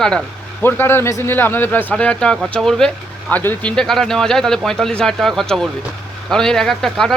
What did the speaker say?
কাটার, 4 কাটার machine নিলে আপনাদের প্রায় 60,000 টাকা খরচা পড়বে। আর যদি 3টে কাটার নেওয়া যায় তাহলে 45,000 টাকা খরচা পড়বে, কারণ এর এক একটা কাটার।